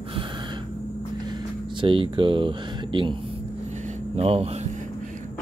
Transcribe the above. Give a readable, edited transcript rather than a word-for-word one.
这一个影，然后。